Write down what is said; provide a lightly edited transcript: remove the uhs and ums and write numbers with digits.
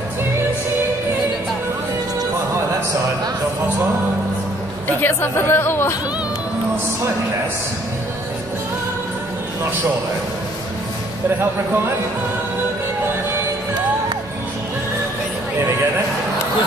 Quite high that side, Jean-Francois. It gets off a little one. Oh, slightly less. Not sure though. Bit of help required? Here we go then.